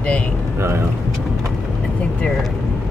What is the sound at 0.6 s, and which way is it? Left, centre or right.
Vehicle, right.